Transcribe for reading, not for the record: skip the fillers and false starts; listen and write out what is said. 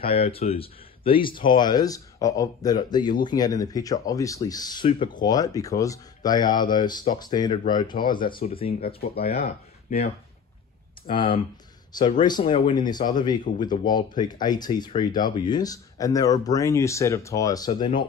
KO2s. These tyres that you're looking at in the picture, obviously super quiet because they are those stock standard road tyres, that sort of thing. That's what they are. Now, so recently I went in this other vehicle with the Wildpeak AT3Ws, and they're a brand new set of tyres, so they're not